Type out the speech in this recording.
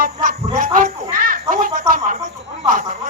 आपल्या खुल्या काढतो, तेव्हा त्याचा मार्ग चुकून बाजारला.